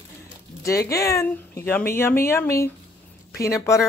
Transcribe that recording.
Dig in. Yummy, yummy, yummy. Peanut butter.